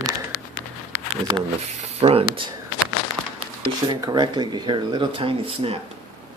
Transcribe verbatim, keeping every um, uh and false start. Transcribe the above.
Is on the front. Push it in correctly, you hear a little tiny snap.